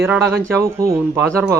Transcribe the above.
13 डागांची आवक होऊन बाजारभाव.